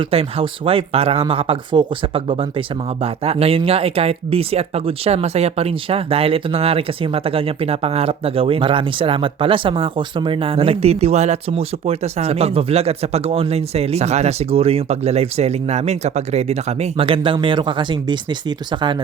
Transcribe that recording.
Full-time housewife para nga makapag-focus sa pagbabantay sa mga bata. Ngayon nga eh kahit busy at pagod siya, masaya pa rin siya. Dahil ito na nga rin kasi matagal niyang pinapangarap na gawin. Maraming salamat pala sa mga customer namin na nagtitiwala at sumusuporta sa amin sa pagva-vlog at sa pag-online selling. Saka na siguro yung pagla-live selling namin kapag ready na kami. Magandang meron ka kasing business dito sa Canada.